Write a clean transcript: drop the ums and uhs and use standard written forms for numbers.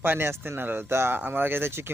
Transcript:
पाणी असते नळाला, तर आम्हाला काय त्याची.